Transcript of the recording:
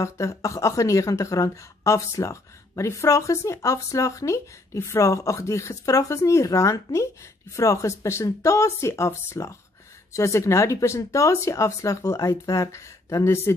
R98 afslag. Maar die vraag is nie afslag nie, die vraag is nie rand nie, die vraag is persentasie afslag. So as ek nou die persentasie afslag wil uitwerk, dan is dit